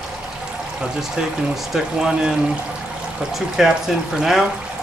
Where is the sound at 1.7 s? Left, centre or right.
Centre.